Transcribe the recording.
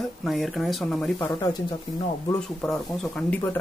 நான் ஏற்கனவே சொன்ன மாதிரி பரோட்டா வச்சு சாப்பிட்டீங்கன்னா அவ்வளோ சூப்பராக இருக்கும். ஸோ கண்டிப்பாக.